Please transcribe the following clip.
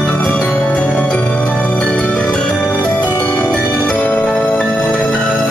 (no speech)